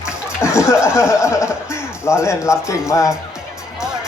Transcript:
ล้อเล่นรับเก่งมาก